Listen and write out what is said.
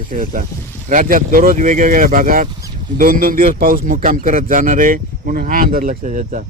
लक्षात घ्यायचा. राज्यात दररोज वेगवेगळ्या भागात 2-2 दिवस पाऊस मुक्काम करत जाणार आहे, म्हणून हा अंदाज लक्षात घ्यायचा.